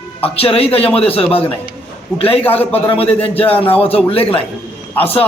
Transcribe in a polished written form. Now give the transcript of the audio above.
अक्षरही त्याच्यामध्ये सहभाग नाही, कुठल्याही कागदपत्रामध्ये त्यांच्या नावाचा उल्लेख नाही. असं.